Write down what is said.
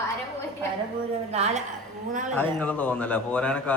ആരെ പോരാ? നാല് മൂന്നാളില്ല. അത് നിങ്ങളെ തോന്നല പോരാനൊക്കെ.